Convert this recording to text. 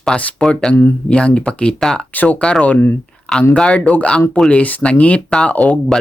Passport ang iyang gipakita. So karon ang guard og ang pulis nangita og.